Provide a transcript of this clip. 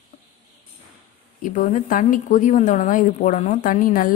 இப்போ வந்து தண்ணி கொதி வந்தோடனே தான் இது போடணும். தண்ணி நல்லா